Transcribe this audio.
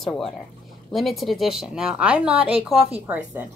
Water, limited edition. Now, I'm not a coffee person.